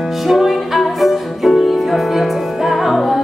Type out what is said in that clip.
Join us, leave your fields of flowers.